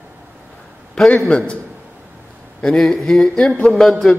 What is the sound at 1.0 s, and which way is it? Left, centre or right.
Speech, centre.